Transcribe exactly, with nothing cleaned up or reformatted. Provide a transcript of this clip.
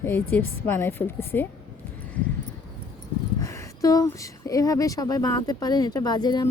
এই চিপস বানাই ফেলতেছি। তো এভাবে সবাই বানাতে পারেন। এটা বাজারে।